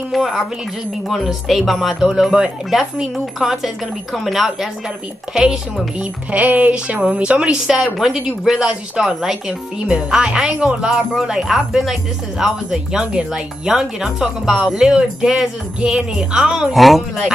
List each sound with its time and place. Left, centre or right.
0.1 s speech: centre
1.6 s speech: centre
5.9 s speech: right
6.9 s speech: right
7.6 s speech: centre
9.5 s speech: centre
16.7 s speech: centre